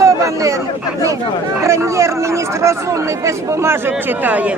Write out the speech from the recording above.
Вам не прем'єр-міністр розумний без бумажок читає.